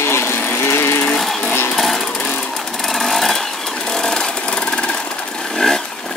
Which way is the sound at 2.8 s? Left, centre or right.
Centre.